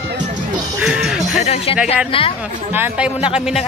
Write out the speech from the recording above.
Pero siya na. Antay muna kami ng